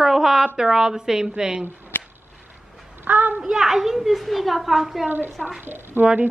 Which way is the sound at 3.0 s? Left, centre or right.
Right.